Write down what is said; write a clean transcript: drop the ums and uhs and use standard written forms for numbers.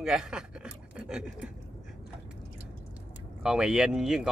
Kìa. Con mè vinh với.